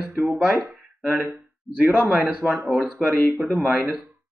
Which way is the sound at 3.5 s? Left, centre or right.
Right.